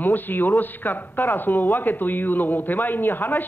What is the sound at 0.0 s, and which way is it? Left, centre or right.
A woman's voice, left.